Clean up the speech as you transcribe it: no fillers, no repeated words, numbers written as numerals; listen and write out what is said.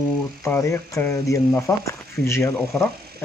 والطريق ديال النفق في الجهة الأخرى.